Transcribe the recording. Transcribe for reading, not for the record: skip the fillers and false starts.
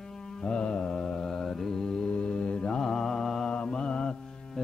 Hare Rama.